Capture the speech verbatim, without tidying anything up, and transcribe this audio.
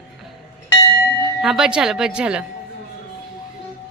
हा, बस झालं, बस झालं.